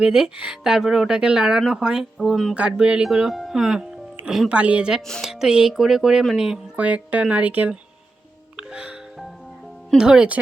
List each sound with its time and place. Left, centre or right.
0.0 s speech: centre
2.2 s speech: centre
2.6 s speech: right
4.4 s speech: right
5.2 s speech: centre
6.7 s speech: right
8.5 s music: right
10.0 s speech: centre